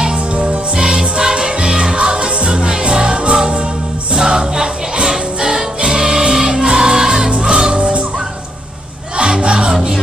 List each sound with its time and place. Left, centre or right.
0.3 s music: right
0.7 s music: right
9.4 s music: right